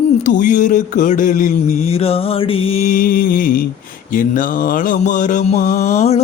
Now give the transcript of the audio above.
துயர கடலில் நீராடி என் ஆலமரமாழ.